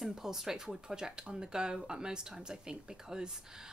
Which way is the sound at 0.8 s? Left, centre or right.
Centre.